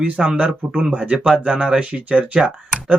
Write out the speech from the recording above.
20 आमदार फुटून भाजपात जाणार अशी चर्चा तर.